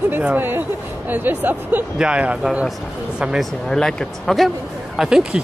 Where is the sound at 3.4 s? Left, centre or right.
Centre.